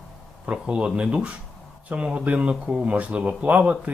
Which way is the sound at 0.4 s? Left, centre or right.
Right.